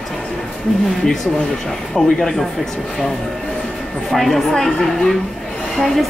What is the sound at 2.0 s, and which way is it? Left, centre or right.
Speech, centre.